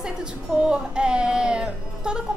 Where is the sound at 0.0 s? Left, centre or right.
Centre.